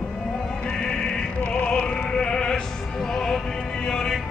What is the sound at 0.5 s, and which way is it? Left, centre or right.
Music, centre.